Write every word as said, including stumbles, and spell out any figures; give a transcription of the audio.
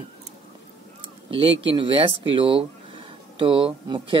लेकिन वयस्क लोग तो मुख्य।